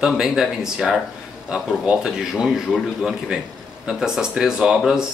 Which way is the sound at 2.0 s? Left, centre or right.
Centre.